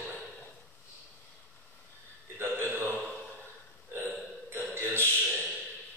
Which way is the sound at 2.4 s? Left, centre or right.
Right.